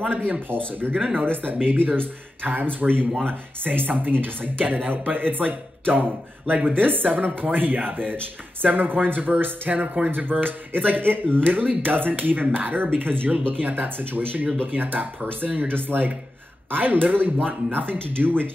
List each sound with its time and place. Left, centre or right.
0.0 s speech: right